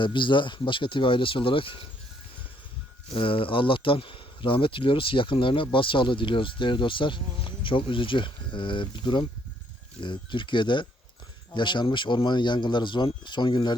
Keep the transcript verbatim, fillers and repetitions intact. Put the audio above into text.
Biz de Başka T V ailesi olarak e, Allah'tan rahmet diliyoruz. Yakınlarına başsağlığı diliyoruz değerli dostlar. Çok üzücü e, bir durum. E, Türkiye'de yaşanmış orman yangınları son, son günlerde.